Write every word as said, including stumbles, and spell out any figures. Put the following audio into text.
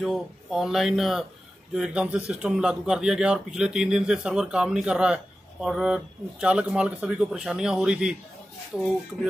जो ऑनलाइन जो एकदम से सिस्टम लागू कर दिया गया और पिछले तीन दिन से सर्वर काम नहीं कर रहा है और चालक मालिक सभी को परेशानियां हो रही थी, तो।